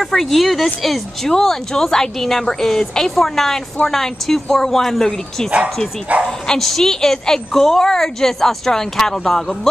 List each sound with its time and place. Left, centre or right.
0.0 s a woman's voice: centre
6.1 s speech: right
6.6 s a woman's voice: centre